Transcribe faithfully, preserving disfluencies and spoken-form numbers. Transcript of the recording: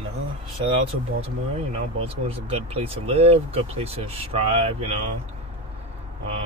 You know, shout out to Baltimore. You know, Baltimore's a good place to live, good place to strive, you know. Um,